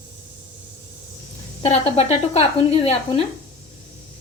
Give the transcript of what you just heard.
तर आता बटाटो कापून घेऊया आपण.